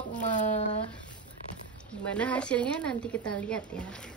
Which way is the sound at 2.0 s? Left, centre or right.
Centre.